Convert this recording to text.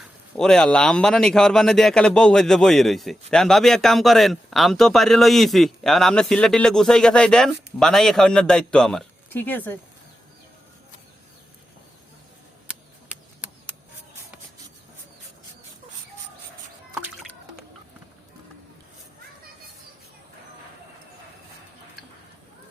ওরে আল্লাহ, আম বানানি খাবার বানিয়ে দিয়ে একালে বউ হয়েছে বইয়ে রইছে। এখন ভাবি এক কাম করেন, আম তো পারিয়ে লইছি, এখন আপনি সিল্লে টিল্লে গুছাই গেছাই দেন, বানাইয়ে খাওয়ানোর দায়িত্ব আমার। ঠিক আছে।